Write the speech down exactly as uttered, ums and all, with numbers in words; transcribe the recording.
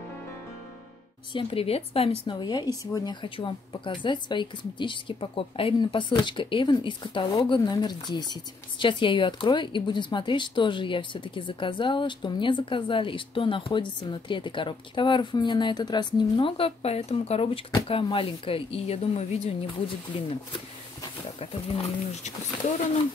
Всем привет, с вами снова я, и сегодня я хочу вам показать свои косметические покупки, а именно посылочка Avon из каталога номер десять. Сейчас я ее открою и будем смотреть, что же я все-таки заказала, что мне заказали и что находится внутри этой коробки. Товаров у меня на этот раз немного, поэтому коробочка такая маленькая, и я думаю, видео не будет длинным. Так, отодвину немножечко в сторону.